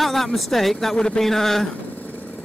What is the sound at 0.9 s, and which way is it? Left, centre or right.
Speech, centre.